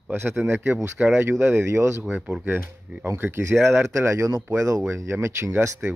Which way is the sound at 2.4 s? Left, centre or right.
Right.